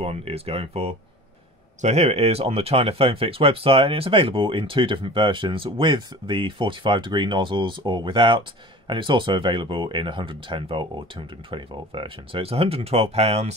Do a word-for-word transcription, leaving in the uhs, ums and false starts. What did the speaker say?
One is going for. So here it is on the China Phone Fix website, and it's available in two different versions, with the forty-five degree nozzles or without, and it's also available in a hundred and ten volt or two hundred and twenty volt version. So it's a hundred and twelve pounds.